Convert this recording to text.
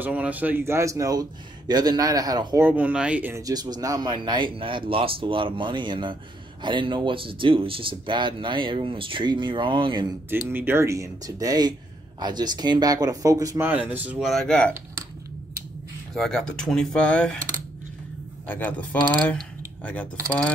I want to let you guys know, the other night I had a horrible night, and it just was not my night, and I had lost a lot of money, and I didn't know what to do. It was just a bad night. Everyone was treating me wrong and did me dirty. And today, I just came back with a focused mind, and this is what I got. So I got the 25, I got the 5, I got the 5.